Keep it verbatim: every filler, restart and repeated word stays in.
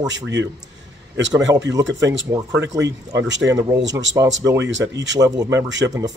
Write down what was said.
For you. It's gonna help you look at things more critically, understand the roles and responsibilities at each level of membership in the